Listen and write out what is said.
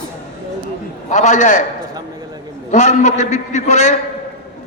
ভাবা যায়, ধর্মকে ভিত্তি করে।